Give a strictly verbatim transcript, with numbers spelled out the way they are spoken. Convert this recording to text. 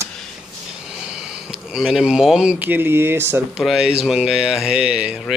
मैंने मॉम के लिए सरप्राइज़ मंगाया है।